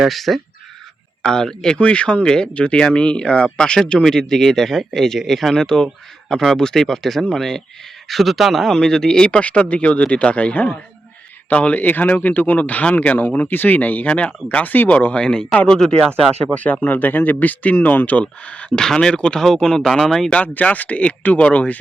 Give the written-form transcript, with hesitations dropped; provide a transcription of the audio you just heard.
আসছে। আর একই সঙ্গে যদি আমি পাশের জমিটির দিকেই দেখাই, এই যে এখানে তো আপনারা বুঝতেই পারতেছেন, মানে শুধু তা না, আমি যদি এই পাশটার দিকেও যদি তাকাই, হ্যাঁ, তাহলে এখানেও কিন্তু কোনো ধান কেন কোনো কিছুই নাই, এখানে গাছই বড় হয় নাই। আরও যদি আছে আশেপাশে আপনারা দেখেন যে বিস্তীর্ণ অঞ্চল, ধানের কোথাও কোনো দানা নাই, গাছ জাস্ট একটু বড় হয়েছে।